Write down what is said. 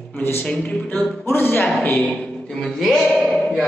म्हणजे centripetal force जे आहे ते म्हणजे या.